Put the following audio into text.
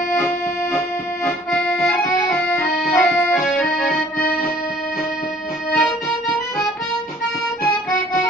(no speech)